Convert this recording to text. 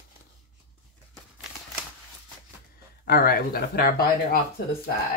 All right, we're gonna put our binder off to the side.